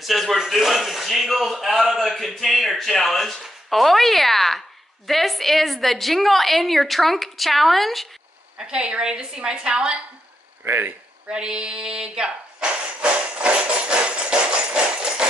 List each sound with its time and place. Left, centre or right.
0.0 s a woman's voice: centre
8.5 s a woman's voice: right
10.6 s speech: right
11.2 s a sound: right